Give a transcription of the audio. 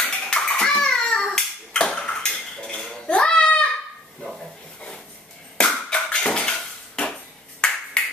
Ah! No, thank you.